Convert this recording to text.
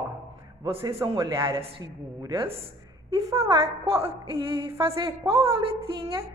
Vocês vão olhar as figuras e fazer qual a letrinha.